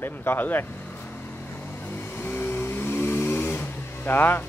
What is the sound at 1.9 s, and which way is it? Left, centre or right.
Vehicle, left.